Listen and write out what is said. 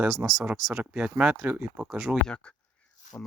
Приблизно 40-45 метрів і покажу, як воно.